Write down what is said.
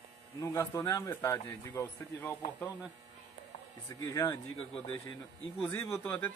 Não gastou nem a metade, gente. Igual se você tiver o portão, né? Isso aqui já é uma dica que eu deixo aí. Inclusive eu tô até